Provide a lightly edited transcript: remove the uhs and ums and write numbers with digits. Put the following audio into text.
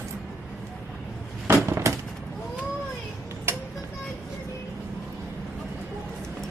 Uy! Punta tayo sa dito.